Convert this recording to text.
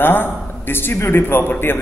Distributive property.